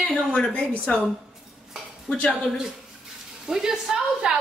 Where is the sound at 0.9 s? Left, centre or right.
Left.